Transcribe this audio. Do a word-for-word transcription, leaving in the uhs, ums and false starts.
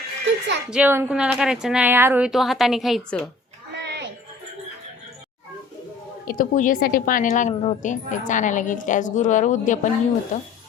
जेवण कुणाला करायचं नाही आरोही, तो हाताने खायचं. इथं पूजेसाठी पाणी लागणार होते, ते आणायला गेले. आज गुरुवार उद्यापनही होतं.